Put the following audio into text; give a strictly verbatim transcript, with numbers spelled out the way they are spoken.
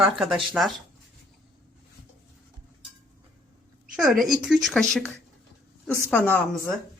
Arkadaşlar. Şöyle iki üç kaşık ıspanağımızı.